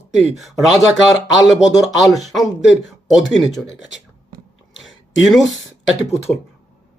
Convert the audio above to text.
রাজাকার আল বদর আল শামদের অধীনে চলে গেছে। ইউনূস একটি পুতুল।